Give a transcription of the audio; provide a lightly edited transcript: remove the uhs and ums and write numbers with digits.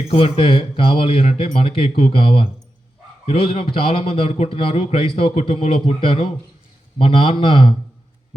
ఎక్కువ అంటే కావాలి అని అంటే మనకే ఎక్కువ కావాలి. ఈరోజు నాకు చాలామంది అనుకుంటున్నారు, క్రైస్తవ కుటుంబంలో పుట్టాను, మా నాన్న.